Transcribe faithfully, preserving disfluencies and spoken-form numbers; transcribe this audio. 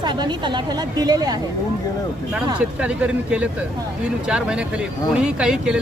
साहेबांनी तलाठ्याला दिलेले आहे. मॅडम, शेतकरी अधिकाऱ्यांनी केले तर तीन चार महिन्याखाली कोणीही काही केलेलं.